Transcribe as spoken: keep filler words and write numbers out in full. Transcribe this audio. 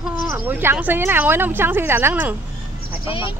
មួយចង់ស៊ីណាមួយហ្នឹងចង់ស៊ីតែហ្នឹងហ្នឹង។ ហើយបង។